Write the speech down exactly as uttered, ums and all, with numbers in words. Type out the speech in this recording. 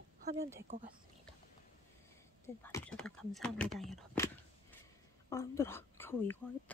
하면 될 것 같습니다. 네, 봐주셔서 감사합니다, 여러분. 아, 힘들어. 겨우 이거 하겠다.